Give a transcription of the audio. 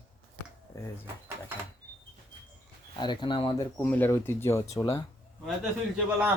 এই যে দেখেন, আর এখানে আমাদের কুমিল্লার ঐতিহ্য চোলা।